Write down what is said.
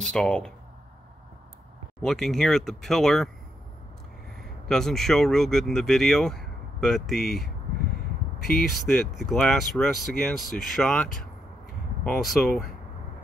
Installed. Looking here at the pillar, doesn't show real good in the video, but the piece that the glass rests against is shot. Also,